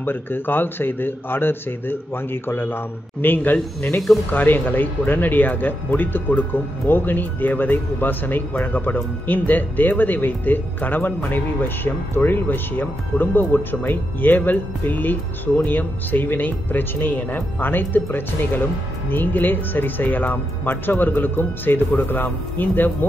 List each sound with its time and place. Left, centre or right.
0.0 s speech: left